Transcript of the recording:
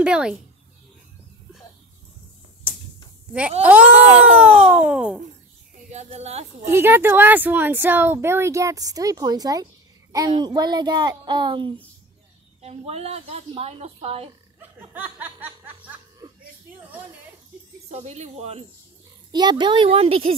Billy. Oh! He got the last one. He got the last one, so Billy gets 3 points, right? And Wella got, And Wella got -5. You're still on it. So Billy won. Yeah, Billy won because